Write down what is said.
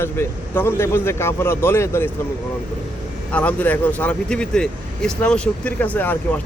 আসবে, তখন দেখবেন যে কাফেররা দলে দলে ইসলাম গ্রহণ করবে। আলহামদুলিল্লাহ, এখন সারা পৃথিবীতে ইসলামের শক্তির কাছে আর কেউ আসতে